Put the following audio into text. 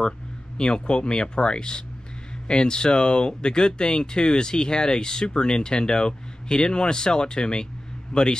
you know, quote me a price. And so the good thing too is he had a Super Nintendo. He didn't want to sell it to me, but he